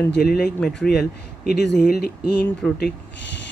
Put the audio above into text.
Jelly like material. It is held in.